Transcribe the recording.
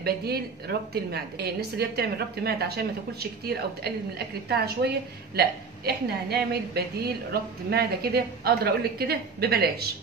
بديل ربط المعدة. الناس اللي هي بتعمل ربط معده عشان ما تاكلش كتير أو تقلل من الأكل بتاعها شوية، لا إحنا هنعمل بديل ربط معده كده، أقدر أقول لك كده ببلاش.